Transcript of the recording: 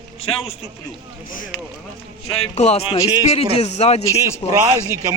Ще уступлю. Ще й Классно. И спереди, и сзади все Честь классно. Праздника.